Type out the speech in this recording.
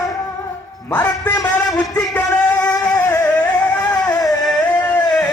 மரத்து மேல உச்சிக்கலே.